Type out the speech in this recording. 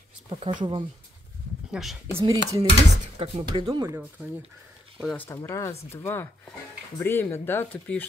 Сейчас покажу вам наш измерительный лист, как мы придумали. Вот они у нас там раз, два, время, дату пишут.